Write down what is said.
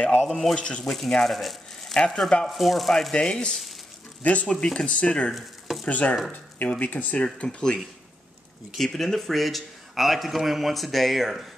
All the moisture is wicking out of it. After about 4 or 5 days, this would be considered preserved. It would be considered complete. You keep it in the fridge. I like to go in once a day or